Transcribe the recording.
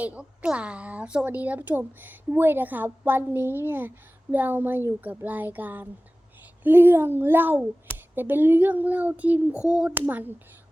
ก็กล่าวสวัสดีท่านผู้ชมด้วยนะครับ วันนี้เนี่ยเรามาอยู่กับรายการ เรื่องเล่า แต่เป็นเรื่องเล่าที่โคตรมัน